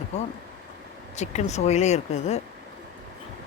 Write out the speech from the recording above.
இருக்கும். சிக்கன் சுவையிலே இருக்குது.